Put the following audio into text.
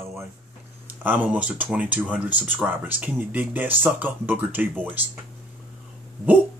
By the way, I'm almost at 2,200 subscribers. Can you dig that sucker? Booker T voice. Woo!